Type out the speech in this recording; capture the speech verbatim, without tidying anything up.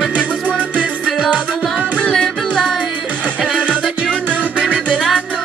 Everything was worth it, still all along we live a life. And I know that you knew, baby, that I knew.